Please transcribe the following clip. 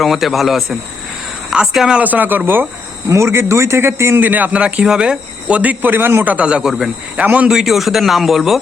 রহমতে ভালো আছেন। আজকে আমি আলোচনা করব মুরগির 2 থেকে 3 দিনে আপনারা কিভাবে অধিক পরিমাণ মোটা তাজা করবেন, এমন দুইটি ওষুধের নাম বলবো।